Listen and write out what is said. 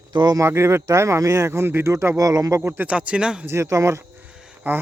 তো মাগরিবের টাইম, আমি এখন ভিডিওটা লম্বা করতে চাচ্ছি না, যেহেতু আমার।